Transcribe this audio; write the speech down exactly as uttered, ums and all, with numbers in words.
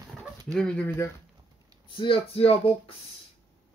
見て見て見て。ツヤツヤボックス。